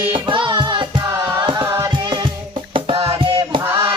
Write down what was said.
তারে তারে।